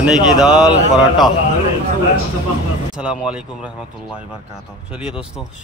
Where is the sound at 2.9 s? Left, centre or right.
Centre.